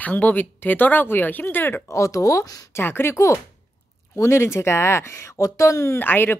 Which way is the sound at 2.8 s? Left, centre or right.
Left.